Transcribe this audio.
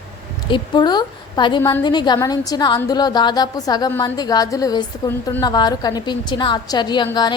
ఇప్పుడు పదిమందిని గమనించినా అందులో దాదాపు సగం మంది గాజులు వేసుకుంటున్న వారు కనిపించినా ఆశ్చర్యంగానే.